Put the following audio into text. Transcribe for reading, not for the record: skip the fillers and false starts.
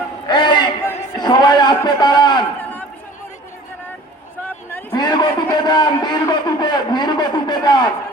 এই সবাই আসতে দাঁড়ান, ধীর গতিতে যান, ধীর গতিতে, ধীর গতিতে যান।